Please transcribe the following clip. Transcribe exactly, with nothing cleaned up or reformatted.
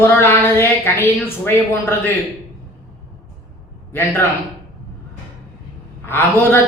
பொருளானதே கனியின் சுவை போன்றது என்றும் அமுத.